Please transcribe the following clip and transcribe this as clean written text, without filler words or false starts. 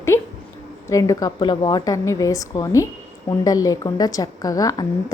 2 కప్పుల వాటర్ని వేసుకొని ఉండలు లేకుండా చక్కగా అంతా.